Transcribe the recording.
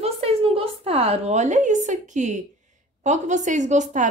Vocês não gostaram? Olha isso aqui. Qual que vocês gostaram?